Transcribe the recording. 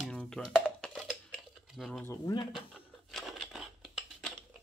I unutra je rezervoar za ulje.